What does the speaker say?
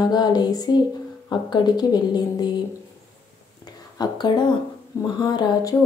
లేచి అక్కడికి వెళ్ళింది. అక్కడ మహారాజు.